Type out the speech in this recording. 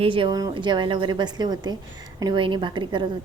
हे जेवायला वगैरे बसले होते आणि वहिनी भाकरी करत होती.